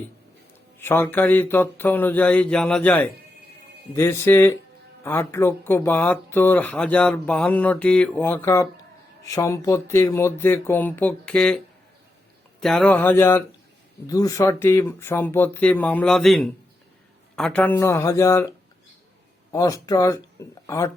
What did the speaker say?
সরকারি তথ্য অনুযায়ী জানা যায়, দেশে 8,72,052টি ওয়াকফ সম্পত্তির মধ্যে কমপক্ষে 13,200টি সম্পত্তি মামলাধীন। 58,088।